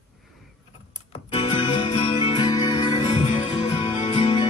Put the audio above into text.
(no speech)